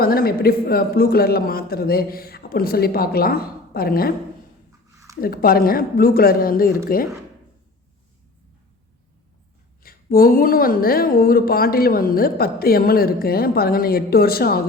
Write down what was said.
வந்து நம்ம எப்படி ப்ளூ கலரில் மாற்றுறது அப்படின்னு சொல்லி பார்க்கலாம். பாருங்கள், இதுக்கு பாருங்கள், ப்ளூ கலர் வந்து இருக்குது. ஒவ்வொன்றும் வந்து ஒவ்வொரு பாட்டில் வந்து 10 ml இருக்குது. பாருங்கள், நான் 8 வருஷம் ஆகுது.